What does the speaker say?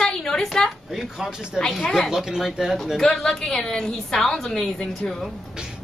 That you notice that? Are you conscious that he's good looking like that? And then Good looking, and then he sounds amazing too.